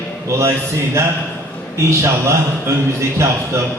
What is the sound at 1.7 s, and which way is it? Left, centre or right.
A man's voice, right.